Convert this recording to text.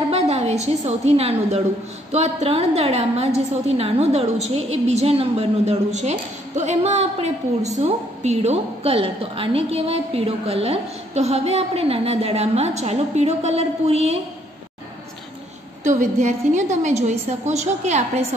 ત્યારબાદ આવે છે સૌથી નાનું દડું. તો આ ત્રણ દડામાં જે સૌથી નાનું દડું છે એ બીજા નંબરનું દડું છે. તો એમાં આપણે પૂરશું પીળો કલર. તો આને કહેવાય પીળો કલર. તો હવે આપણે નાના દડામાં ચાલો પીળો કલર પૂરીએ. તો વિદ્યાર્થીનીઓ, તમે જોઈ શકો છો કે આપણે